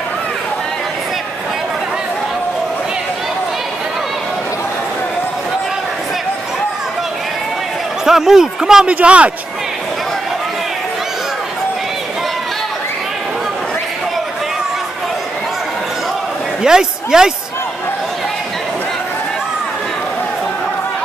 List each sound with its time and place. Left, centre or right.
8.0 s speech: centre
8.8 s speech: right
16.6 s a man's voice: centre